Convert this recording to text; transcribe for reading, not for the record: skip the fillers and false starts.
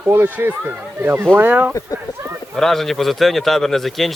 Поле чисте. Я понял. Враження позитивні, табір не закінчиться.